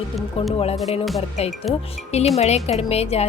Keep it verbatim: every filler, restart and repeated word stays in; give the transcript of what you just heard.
ತುಂಬಿಕೊಂಡು ಒಳಗಡೆನೂ ಬರ್ತಾ ಇತ್ತು. ಇಲ್ಲಿ ಮಳೆ ಕಡಿಮೆ ಜಾಸ್ತಿ.